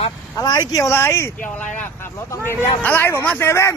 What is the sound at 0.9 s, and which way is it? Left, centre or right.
Speech, left.